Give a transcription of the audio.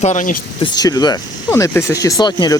Раніше тисячі людей. Ну, не тисячі, сотні людей.